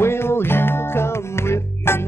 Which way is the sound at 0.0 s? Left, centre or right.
Left.